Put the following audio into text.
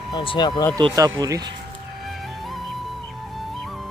આ છે આપણા તોતાપુરી.